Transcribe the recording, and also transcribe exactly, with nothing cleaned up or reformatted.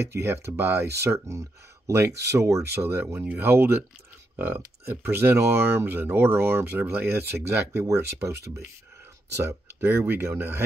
You have to buy a certain length sword so that when you hold it, uh, present arms and order arms and everything, it's exactly where it's supposed to be. So there we go. Now.